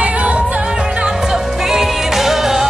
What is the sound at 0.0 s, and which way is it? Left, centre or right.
Music, right.